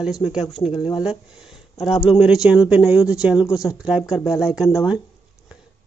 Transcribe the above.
इसमें क्या कुछ निकलने वाला है। और आप लोग मेरे चैनल पे नए हो तो चैनल को सब्सक्राइब कर बेल आइकन दबाएं।